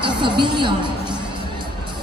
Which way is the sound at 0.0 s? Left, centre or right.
Centre.